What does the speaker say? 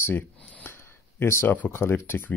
It's apocalyptic.